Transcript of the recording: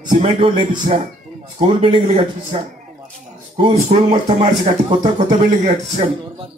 Cement రోడ్లు వేపించిన, school బిల్డింగ్లు కట్టించిన, స్కూల్ మొత్తం మార్చి కట్టి కొత్త కొత్త బిల్డింగ్లు కట్టించాం.